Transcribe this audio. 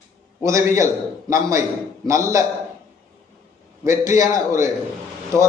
உதவிகள் நம்மை நல்ல வெற்றியான ஒரு.